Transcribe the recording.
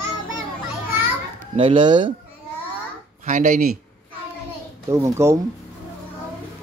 នៅលើផែនដីនេះទូបង្គំ។